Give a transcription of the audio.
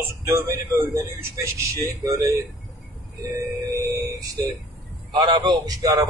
Bozuk dövmeli mövmeli 3-5 kişi böyle işte harabe olmuş bir araba.